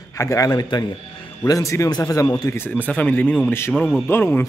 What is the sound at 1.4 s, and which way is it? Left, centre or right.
Speech, left.